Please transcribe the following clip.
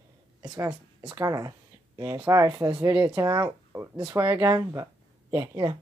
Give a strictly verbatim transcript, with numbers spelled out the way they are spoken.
It's gonna, it's gonna, I mean, I'm sorry for this video to turn out this way again, but yeah, you know.